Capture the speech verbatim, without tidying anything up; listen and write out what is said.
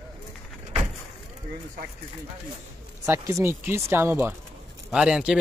Pulini sakkiz ming ikki yuz. Sakkiz ming ikki yuz kami bor. Variantga.